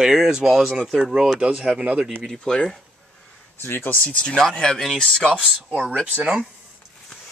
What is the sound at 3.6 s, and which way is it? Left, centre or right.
Speech, left.